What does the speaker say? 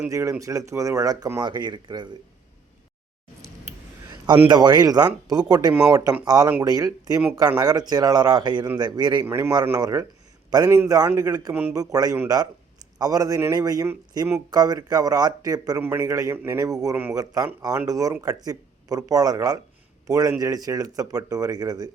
புகழஞ்சலிகளும் செலுத்துவது வழக்கமாக இருக்கிறது. அந்த வகையில்தான் புதுக்கோட்டை மாவட்டம் ஆலங்குடியில் திமுக நகரச் செயலாளராக இருந்த வீரை மணிமாறன் அவர்கள் 15 ஆண்டுகளுக்கு முன்பு கொலையுண்டார். அவரது நினைவையும் திமுகவிற்கு அவர் ஆற்றிய பெரும்பணிகளையும் நினைவுகூரும் முகத்தான் ஆண்டுதோறும் கட்சி பொறுப்பாளர்களால் புகழஞ்சலி செலுத்தப்பட்டு வருகிறது.